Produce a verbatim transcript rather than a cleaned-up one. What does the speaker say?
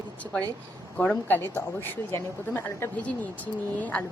ইচ্ছে করে গরমকালে, তো অবশ্যই জানিও। প্রথমে আলুটা ভেজে নিয়েছি, নিয়ে আলু।